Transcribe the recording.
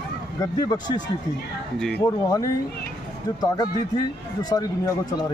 गद्दी बख्शीश की थी जी, वो रूहानी जो ताकत दी थी जो सारी दुनिया को चला रही।